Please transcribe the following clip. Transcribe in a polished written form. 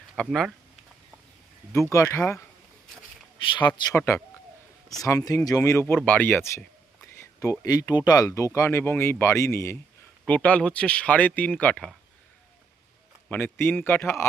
আপনার 2 কাঠা 7 ছটাক সামথিং জমির ওপর বাড়ি আছে। তো এই টোটাল দোকান এবং এই বাড়ি নিয়ে টোটাল হচ্ছে 3.5 কাঠা, মানে 3 কাঠা।